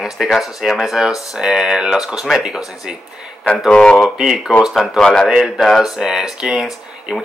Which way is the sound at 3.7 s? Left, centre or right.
Centre.